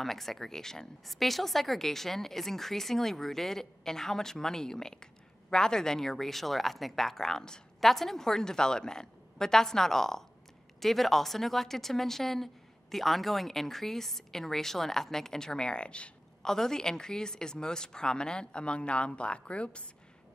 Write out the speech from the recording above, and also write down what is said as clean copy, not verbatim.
Segregation. Spatial segregation is increasingly rooted in how much money you make, rather than your racial or ethnic background. That's an important development, but that's not all. David also neglected to mention the ongoing increase in racial and ethnic intermarriage. Although the increase is most prominent among non-Black groups,